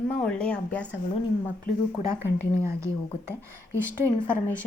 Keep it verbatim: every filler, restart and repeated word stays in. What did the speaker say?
ನಿಮ್ಮ ಒಳ್ಳೆಯ ಅಭ್ಯಾಸಗಳು ನಿಮ್ಮ ಮಕ್ಕಳಿಗೂ ಕೂಡ ಕಂಟಿನ್ಯೂ ಆಗಿ ಹೋಗುತ್ತೆ. ಇಷ್ಟು ಇನ್ಫಾರ್ಮೇಷನ್.